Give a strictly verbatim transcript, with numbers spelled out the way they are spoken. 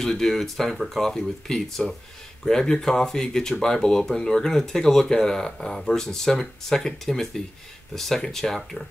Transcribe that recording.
Usually do. It's time for Coffee with Pete. So grab your coffee, get your Bible open. We're gonna take a look at a, a verse in Second Timothy, the second chapter.